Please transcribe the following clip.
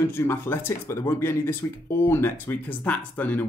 Going to do mathletics, but there won't be any this week or next week because that's done in a